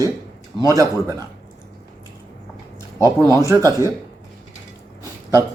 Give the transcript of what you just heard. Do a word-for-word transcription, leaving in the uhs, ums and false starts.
মজা করবে না, অপর মানুষের কাছে তার।